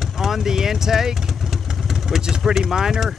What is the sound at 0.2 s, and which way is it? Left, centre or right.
Vehicle, centre.